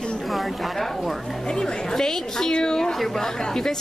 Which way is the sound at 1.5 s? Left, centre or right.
Left.